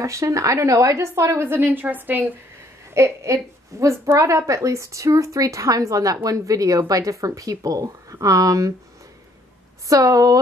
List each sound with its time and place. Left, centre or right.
0.0 s speech: right
2.9 s speech: right
9.8 s speech: right